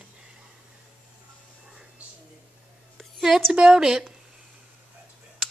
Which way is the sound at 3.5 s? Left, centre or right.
Centre.